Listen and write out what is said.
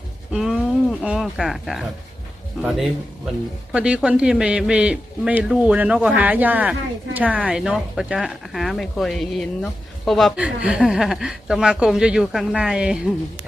อืมอ๋อค่ะค่ะ ครับ ตอนนี้มัน พอดีคนที่ไม่รู้นะเนาะก็หายาก ใช่เนาะก็จะหาไม่ค่อยเห็นเนาะเพราะว่า สมาคมจะอยู่ข้างใน